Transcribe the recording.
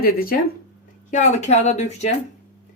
Edeceğim. Yağlı kağıda dökeceğim.